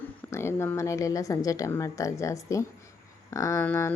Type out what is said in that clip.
ನಮ್ಮ ಮನೇಲೆಲ್ಲ ಸಂಜೆ ಟೈಮ್ ಮಾಡ್ತಾರೆ ಜಾಸ್ತಿ. ನಾನು.